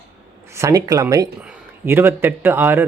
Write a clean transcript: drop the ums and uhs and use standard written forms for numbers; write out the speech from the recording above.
சனிக்கிழமை 28/6.